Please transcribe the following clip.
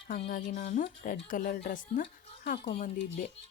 ಹಾಗಾಗಿ ನಾನು red colour ಡ್ರೆಸ್ನ ಹಾಕೊಂಬಂದಿದ್ದೆ.